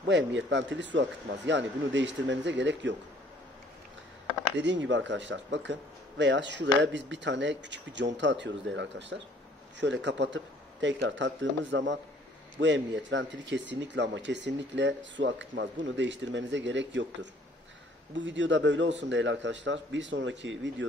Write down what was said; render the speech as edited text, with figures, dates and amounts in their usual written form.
Bu emniyet ventili su akıtmaz. Yani bunu değiştirmenize gerek yok. Dediğim gibi arkadaşlar bakın, veya şuraya biz bir tane küçük bir conta atıyoruz değerli arkadaşlar. Şöyle kapatıp tekrar taktığımız zaman bu emniyet ventili kesinlikle ama kesinlikle su akıtmaz. Bunu değiştirmenize gerek yoktur. Bu videoda böyle olsun değerli arkadaşlar. Bir sonraki video.